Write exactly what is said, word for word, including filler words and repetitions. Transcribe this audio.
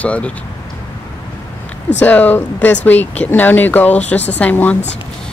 Excited. So this week, no new goals, just the same ones?